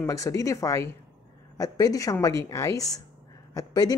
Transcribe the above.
Mag-solidify, at pwede siyang maging ice, at pwede